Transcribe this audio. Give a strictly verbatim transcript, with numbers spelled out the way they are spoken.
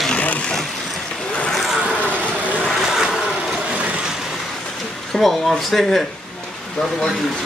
Come on, Lon, stay ahead. Drive it like it's.